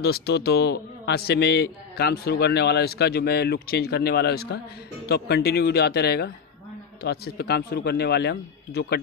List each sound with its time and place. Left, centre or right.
0.0 s a man's voice: left